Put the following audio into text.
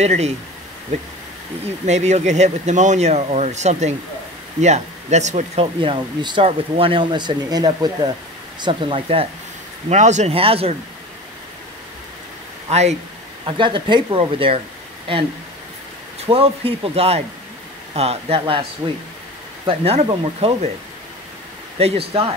Maybe you'll get hit with pneumonia or something. Yeah, that's what, you know, you start with one illness and you end up with something like that. When I was in Hazard, I've got the paper over there, and 12 people died that last week, but none of them were COVID. They just died.